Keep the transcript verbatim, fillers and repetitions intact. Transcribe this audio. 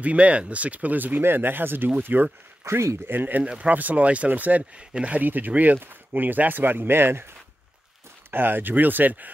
Iman, the six pillars of Iman, that has to do with your creed. And, and the Prophet sallallahu alaihi wasallam said in the Hadith of Jibreel, when he was asked about Iman, uh, Jibreel said,